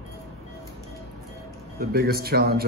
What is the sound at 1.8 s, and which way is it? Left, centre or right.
Speech, right.